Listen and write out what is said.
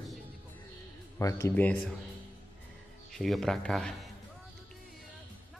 Olha que benção. Chega pra cá.